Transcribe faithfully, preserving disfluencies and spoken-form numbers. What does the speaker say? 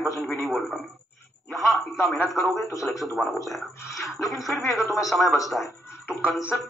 Percent भी नहीं बोल रहा हूँ। यहाँ इतना मेहनत करोगे तो सिलेक्शन तुम्हारा हो जाएगा। लेकिन फिर भी अगर तुम्हें समय बचता है तो कंसेप्ट।